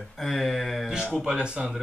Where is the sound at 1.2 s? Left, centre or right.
Centre.